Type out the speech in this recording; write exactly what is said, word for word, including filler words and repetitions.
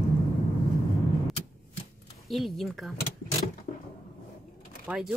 Ильинка. Пойдем.